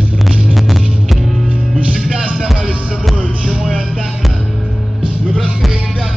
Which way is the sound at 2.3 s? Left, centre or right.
Centre.